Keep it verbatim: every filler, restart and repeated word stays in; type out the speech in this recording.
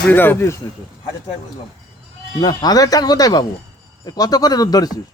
দাও। দিস নি তো। হাজার টাকা করে দিলাম। না, হাজার টাকা কোথায় পাবো? এ কত করে ধরেছিস?